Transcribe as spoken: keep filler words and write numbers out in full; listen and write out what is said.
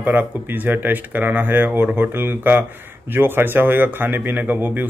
पर आपको P C R test कराना है और होटल का जो खर्चा होएगा खाने पीने का वो भी।